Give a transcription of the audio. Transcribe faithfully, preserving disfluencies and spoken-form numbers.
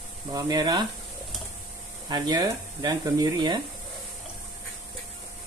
Bawang merah, halia dan kemiri ya.